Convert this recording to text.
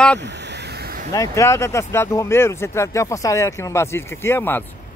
Na entrada da cidade do Romeiro, você tem uma passarela aqui no Basílica aqui, amados.